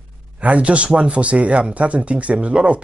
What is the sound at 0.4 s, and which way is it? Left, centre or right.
Speech, right.